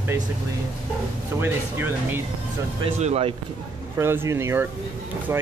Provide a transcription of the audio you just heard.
Basically, the way they skewer the meat. So it's basically like, for those of you in New York, it's like.